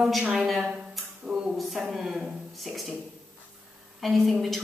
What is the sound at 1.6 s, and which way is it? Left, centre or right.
A woman's voice, centre.